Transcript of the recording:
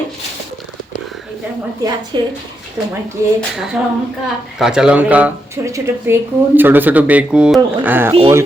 এটার মধ্যে আছে তোমার কি কাঁচা লঙ্কা, কাঁচা লঙ্কা, ছোট ছোট বেগুন, ছোট ছোট বেগুন, হ্যাঁ, ওল।